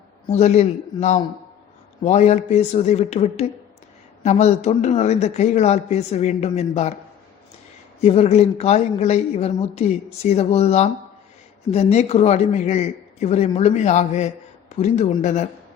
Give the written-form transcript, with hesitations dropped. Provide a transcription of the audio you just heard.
முதலில் நாம் வாயால் பேசுவதை விட்டுவிட்டு நமது தொண்டு நிறைந்த கைகளால் பேச வேண்டும் என்பார். இவர்களின் காயங்களை இவர் முத்தி செய்தபோதுதான் இந்த நீக்ரோ அடிமைகள் இவரை முழுமையாக புரிந்து கொண்டனர்.